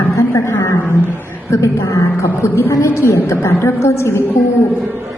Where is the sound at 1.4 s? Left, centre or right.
Left.